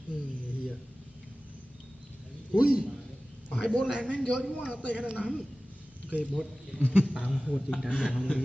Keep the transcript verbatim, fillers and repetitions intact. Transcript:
อืมเฮีย อุ้ย ไอ้โบทแรงแม่งเยอะนี่ว่าเตะขนาดนั้น โอเคโบท ตามโหดจริงดันอย่างเอาเลย